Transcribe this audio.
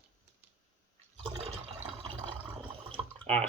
Ah.